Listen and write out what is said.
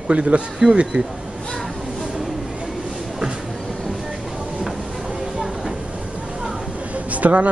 Quelli della security. Strana.